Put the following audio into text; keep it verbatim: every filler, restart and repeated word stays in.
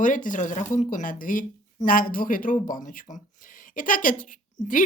Говорити з розрахунку на дві, на двохлітрову баночку. І так я.